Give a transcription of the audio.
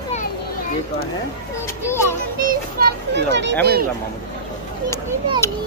ये कहाँ है? इधर आओ, इधर आओ, मामू।